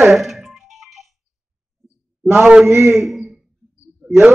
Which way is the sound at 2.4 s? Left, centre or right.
Centre.